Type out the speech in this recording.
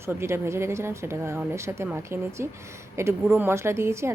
সবজিটা ভেজে রেখেছিলাম সেটা অনেক সাথে মাখিয়ে নিয়েছি, একটু গুঁড়ো মশলা দিয়েছি। আর